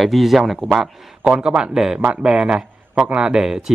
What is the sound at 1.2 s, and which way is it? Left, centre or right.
Speech, right.